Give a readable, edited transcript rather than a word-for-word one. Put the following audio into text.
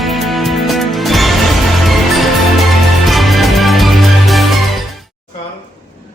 નમસ્કાર.